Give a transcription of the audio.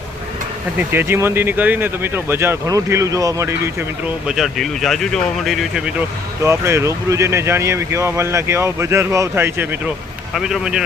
આજની તેજી મંદીની કરીને તો મિત્રો, બજાર ઘણું ઢીલું જોવા મળી રહ્યું છે મિત્રો. બજાર ઢીલું જાજુ જોવા મળી રહ્યું છે મિત્રો. તો આપણે રૂબરૂ જઈને જાણીએ કેવા માલના કેવા બજાર ભાવ થાય છે મિત્રો. આ મિત્રો.